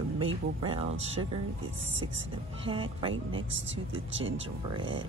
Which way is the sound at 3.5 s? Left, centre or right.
Right.